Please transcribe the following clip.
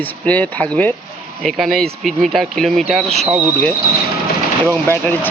Display থাকবে, এখানে speed metre, kilometre সব উঠবে এবং ব্যাটারি।